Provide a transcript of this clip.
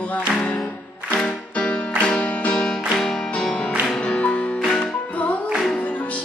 בואו ונמשיך.